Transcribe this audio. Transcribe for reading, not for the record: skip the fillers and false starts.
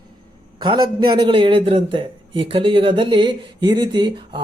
ಕಾಲಜ್ಞಾನಿಗಳು ಹೇಳಿದ್ರಂತೆ, ಈ ಕಲಿಯುಗದಲ್ಲಿ ಈ ರೀತಿ.